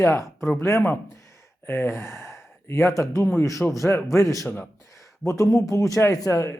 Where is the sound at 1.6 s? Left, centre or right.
Left.